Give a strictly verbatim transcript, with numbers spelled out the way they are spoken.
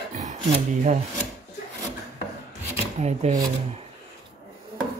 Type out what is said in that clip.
Ngaliha. Either.